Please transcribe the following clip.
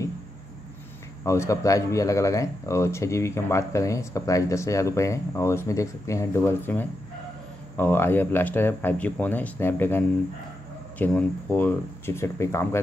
और इसका प्राइस भी अलग अलग है। और 6 GB की हम बात कर रहे हैं, इसका प्राइस 10,000 रुपये है। और इसमें देख सकते हैं डबल सिम है और IR blaster है, 5G phone है, Snapdragon Gen 1 4 chipset पे काम कर।